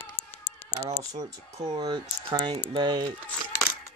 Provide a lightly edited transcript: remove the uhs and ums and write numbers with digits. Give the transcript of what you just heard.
Got all sorts of corks, crankbaits.